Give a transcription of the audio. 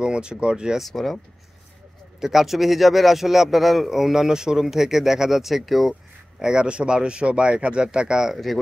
এবং হচ্ছে গর্জিয়াস করা। তো কারচুপি হিজাবের আসলে আপনারা অন্যান্য শোরুম থেকে দেখা যাচ্ছে কেউ 1100, 1200 বা 1000 টাকা।